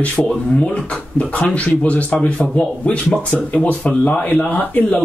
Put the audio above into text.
For? Mulk, the country was established for what? Which maqsad? It was for La ilaha illallah.